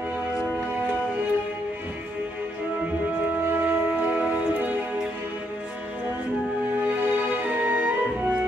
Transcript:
(no speech)